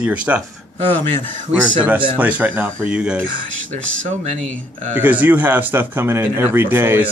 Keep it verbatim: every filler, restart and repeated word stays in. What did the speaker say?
Your stuff? Oh man, we send Where's the best them, place right now for you guys? Gosh, there's so many. Uh, Because you have stuff coming in every day.